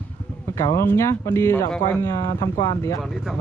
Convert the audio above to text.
Con cảm ơn ông nhá, con đi dạo quanh tham quan tí ạ.